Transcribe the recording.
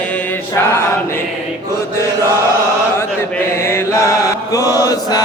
শানে কুদরত পেলা।